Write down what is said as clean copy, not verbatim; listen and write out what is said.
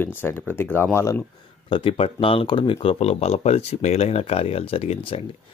దీవించండి. ప్రతి గ్రామాలను, ప్రతి పట్టణాలను కూడా మీ కృపలో బలపరిచి మేలైన కార్యాలు జరిగించండి.